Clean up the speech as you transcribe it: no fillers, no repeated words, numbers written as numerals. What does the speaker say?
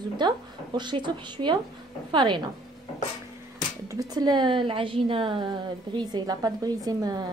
الزبدة ورشيته بشوية فرينه. جبت العجينة ال brisée، la pâte brisée.